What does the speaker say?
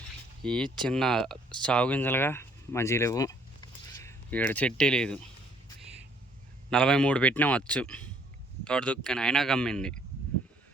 ఈ చిన్న సాగు గింజలుగా మంచిగా లేవు. ఇక్కడ చెట్టే లేదు. 43 పెట్టినా వచ్చు తోట దుక్కని అయినా గమ్మింది.